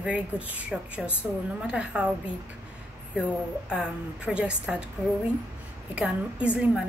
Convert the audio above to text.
Very good structure, so no matter how big your project starts growing, you can easily manage.